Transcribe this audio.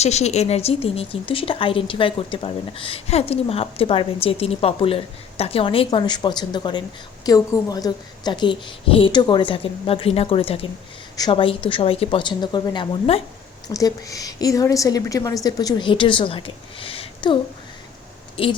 সেই এনার্জি তিনি কিন্তু সেটা আইডেন্টিফাই করতে পারবেন না। হ্যাঁ, তিনি ভাবতে পারবেন যে তিনি পপুলার, তাকে অনেক মানুষ পছন্দ করেন, কেউ কেউ হয়তো তাকে হেটও করে থাকেন বা ঘৃণা করে থাকেন। সবাই তো সবাইকে পছন্দ করবেন এমন নয়। অতএব এই ধরনের সেলিব্রিটি মানুষদের প্রচুর হেটার্সও থাকে। তো এর।